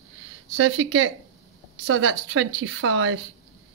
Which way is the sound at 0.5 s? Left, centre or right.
Right.